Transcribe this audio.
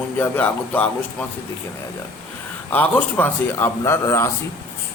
যাবে আগত আগস্ট মাসে দেখে নেওয়া যাক। আগস্ট মাসে আপনার রাশি